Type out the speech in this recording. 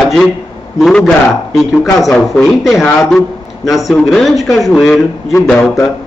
No lugar em que o casal foi enterrado, nasceu o grande cajueiro de Delta.